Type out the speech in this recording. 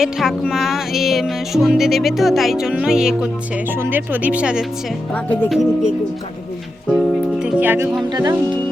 ঠাকমা সন্ধে দেবে তো, তাই জন্য ইয়ে করছে, সন্ধ্যের প্রদীপ সাজাচ্ছে। কাকে দেখি, কে কাকে দেখি আগে ঘন্টা দাও।